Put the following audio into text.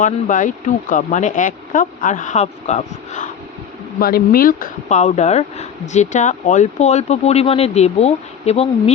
1/2 cup, মানে 1 cup আর half cup, মানে milk powder, যেটা অল্প অল্প পরিমাণে দেব এবং।